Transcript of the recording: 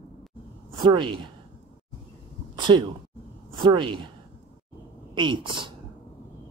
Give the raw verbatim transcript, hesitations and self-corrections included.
Three, two, three, eight.